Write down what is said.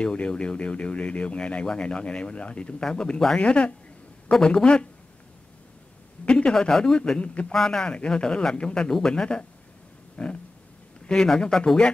Đều đều đều đều đều đều đều ngày này qua ngày nọ, ngày này qua ngày nọ thì chúng ta không có bệnh hoạn gì hết á, có bệnh cũng hết. Chính cái hơi thở nó quyết định cái prana này, cái hơi thở làm chúng ta đủ bệnh hết á. Khi nào chúng ta thù ghét.